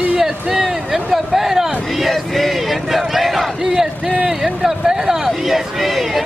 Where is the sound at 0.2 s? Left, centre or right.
Centre.